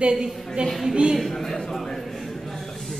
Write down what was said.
Decidir.